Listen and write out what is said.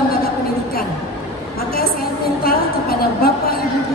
Lembaga pendidikan. Maka saya minta kepada Bapak Ibu.